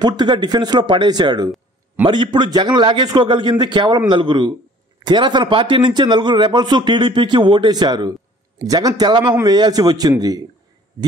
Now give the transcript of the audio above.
పూర్తిగా డిఫెన్స్ లో పడేశాడు. మరి ఇప్పుడు జగన్ లాగేసుకోగలిగింది కేవలం నలుగురు. తీరా తన పార్టీ నుంచే నలుగురు రెబల్స్ టీడీపీకి ఓటేశారు. జగన్ తెల్లమొహం వేయాల్సి వచ్చింది.